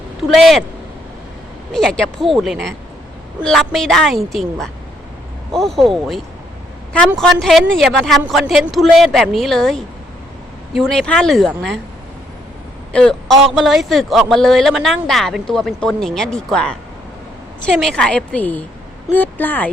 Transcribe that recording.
ทุเรศ ไม่อยากจะพูดเลยนะ มันรับไม่ได้จริงๆว่ะ โอ้โหยทำคอนเทนต์อย่ามาทำคอนเทนต์ทุเรศแบบนี้เลย อยู่ในผ้าเหลืองนะ เออ ออกมาเลยสึกออกมาเลยแล้วมานั่งด่าเป็นตัวเป็นตนอย่างเงี้ยดีกว่า ใช่ไหมคะ FC งืดหลาย